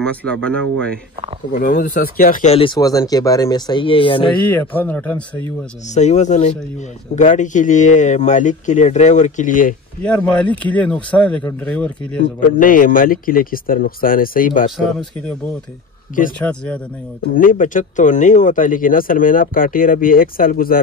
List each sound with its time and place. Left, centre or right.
0.0 s speech: centre
1.5 s speech: left
4.5 s speech: centre
5.9 s speech: left
10.0 s speech: centre
12.2 s speech: left
16.3 s speech: centre
17.2 s speech: left